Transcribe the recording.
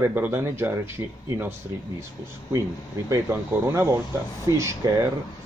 Danneggiarci i nostri discus. Quindi, ripeto ancora una volta, Fish Care.